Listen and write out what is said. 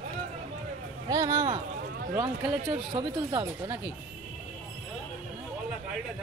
হ্যাঁ মামা, রং খেলেছ, ছবি তুলতে হবে তো নাকি?